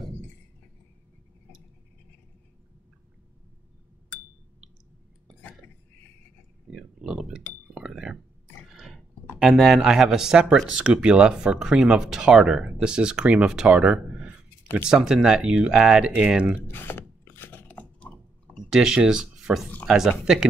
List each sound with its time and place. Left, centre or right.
1.5 s a sound: left
6.7 s pig: centre
7.7 s glass: centre
8.6 s a sound: centre
9.4 s speech: centre
16.7 s filing: left
18.6 s speech: centre